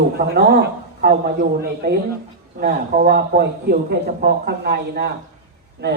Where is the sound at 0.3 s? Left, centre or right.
Right.